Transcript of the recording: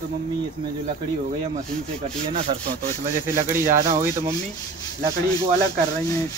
तो मम्मी इसमें जो लकड़ी हो गई है मशीन से कटी है ना सरसों, तो इस वजह से लकड़ी ज़्यादा हो गई, तो मम्मी लकड़ी को अलग कर रही हैं।